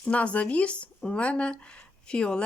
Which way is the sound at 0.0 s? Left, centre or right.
Left.